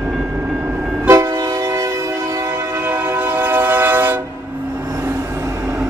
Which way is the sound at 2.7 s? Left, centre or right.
Right.